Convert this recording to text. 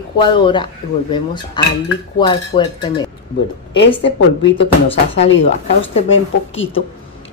Licuadora y volvemos a licuar fuertemente. Bueno, este polvito que nos ha salido, acá usted ve un poquito.